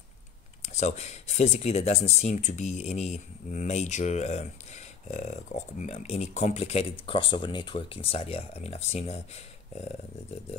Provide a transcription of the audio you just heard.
So physically, there doesn't seem to be any major, any complicated crossover network inside here. I mean, I've seen the